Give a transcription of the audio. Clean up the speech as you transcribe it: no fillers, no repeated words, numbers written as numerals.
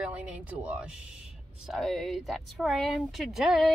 Really needs a wash. So that's where I am today.